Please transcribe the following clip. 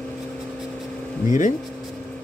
Miren.